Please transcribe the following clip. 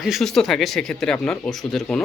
সুস্থ থাকে, সেক্ষেত্রে আপনার ওষুধের কোনো